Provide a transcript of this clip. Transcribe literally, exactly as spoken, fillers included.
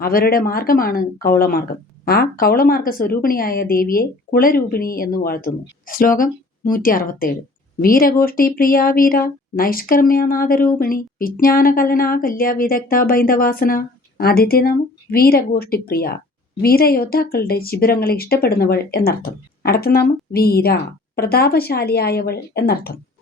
അവരുടെ മാർഗമാണ് കൗളമാർഗം. ആ കൗളമാർഗ സ്വരൂപിണിയായ ദേവിയെ കുളരൂപിണി എന്ന് വാഴ്ത്തുന്നു. ശ്ലോകം നൂറ്റി അറുപത്തേഴ്. വീരഗോഷ്ഠി പ്രിയാ വീര നൈഷ്കർമ്മ്യനാഥരൂപിണി വിജ്ഞാനകലനാ കല്യ വിദഗ്ധ ബൈന്ദവാസന. ആദ്യത്തെ നാമം വീരഗോഷ്ഠിപ്രിയ, വീരയോദ്ധാക്കളുടെ ശിബിരങ്ങളെ ഇഷ്ടപ്പെടുന്നവൾ എന്നർത്ഥം. അടുത്ത നാമം വീര, പ്രതാപശാലിയായവൾ എന്നർത്ഥം.